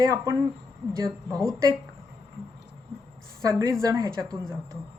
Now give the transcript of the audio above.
आपण बहुतेक सगळीच जण ह्याच्यातून जातो.